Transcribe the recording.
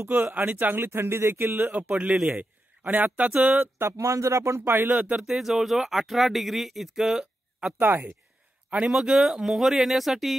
आणि चांगली थंडी देखील पडलेली आहे. आणि आत्ताचं तापमान जर आपण पाहिलं तर ते जवळजवळ 18 डिग्री इतकं आत्ता आहे. आणि मग मोहर येण्यासाठी.